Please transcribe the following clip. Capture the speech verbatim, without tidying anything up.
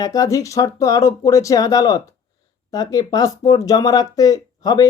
একাধিক শর্ত আরোপ করেছে আদালত। তাকে পাসপোর্ট জমা রাখতে হবে।